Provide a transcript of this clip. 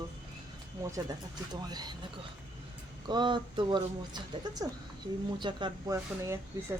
মোচা দেখাচ্ছি তোমাদের, দেখো কত বড় মোচা, দেখেছো? এই মোচা কাটবো এখন, এই এক পিস।